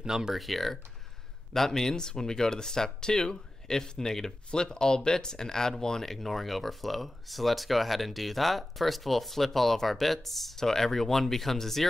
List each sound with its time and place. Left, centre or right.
0.0 s speech: centre
0.3 s speech: centre